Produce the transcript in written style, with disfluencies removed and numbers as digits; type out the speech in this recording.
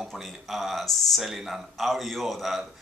Company selling an REO that